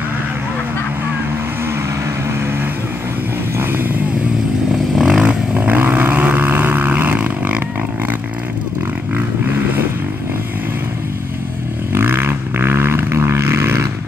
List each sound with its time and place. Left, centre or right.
5.0 s vehicle: centre
5.6 s vehicle: right
7.2 s vehicle: right
11.9 s vehicle: right